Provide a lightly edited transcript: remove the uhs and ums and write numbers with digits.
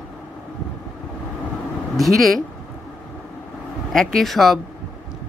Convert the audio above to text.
ধীরে একে সব।